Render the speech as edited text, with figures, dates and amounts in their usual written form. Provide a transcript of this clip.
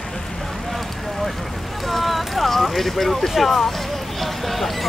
Hätte ich mal.